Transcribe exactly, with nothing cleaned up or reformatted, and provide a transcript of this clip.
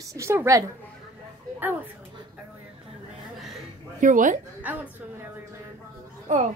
You're so red. I went swimming earlier, man. You're what? I went swimming earlier, man. Oh.